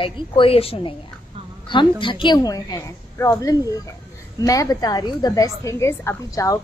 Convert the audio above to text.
कोई इशू नहीं है। हम थके हुए हैं, प्रॉब्लम ये है। मैं बता रही हूँ, the best thing is अभी जाओ।